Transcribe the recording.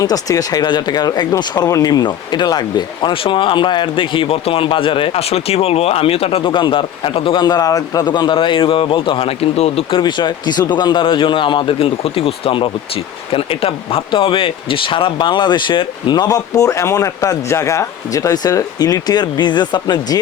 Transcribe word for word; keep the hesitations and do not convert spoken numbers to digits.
পঞ্চাশ থেকে ষাট হাজার টাকা একদম সর্বনিম্ন এটা লাগবে। অনেক সময় আমরা অ্যাড দেখি বর্তমান বাজারে, আসলে কি বলবো, আমিও তো একটা দোকানদার, একটা দোকানদার আর একটা দোকানদার এইভাবে বলতে হয় না, কিন্তু দুঃখের বিষয় কিছু দোকানদারের জন্য আমাদের কিন্তু ক্ষতিগ্রস্ত আমরা হচ্ছি। কেন এটা ভাবতে হবে যে সারা বাংলাদেশের নবাবপুর এমন একটা জায়গা যেটা হচ্ছে ইলেকট্রিকের বিজনেস, আপনি যে